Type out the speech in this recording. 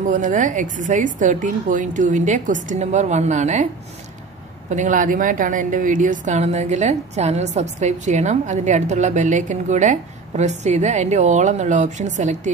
പോകുന്നത് exercise 13.2-ന്റെ question number 1 ആണ്. അപ്പോൾ നിങ്ങൾ ആദ്യമായിട്ടാണ് എന്റെ വീഡിയോസ് കാണുന്നതെങ്കിൽ ചാനൽ സബ്സ്ക്രൈബ് ചെയ്യണം. അതിന്റെ അടുത്തുള്ള ബെല്ലൈക്കൺ കൂടെ പ്രസ് ചെയ്ത് അതിന്റെ ഓൾ എന്നുള്ള ഓപ്ഷൻ സെലക്ട്.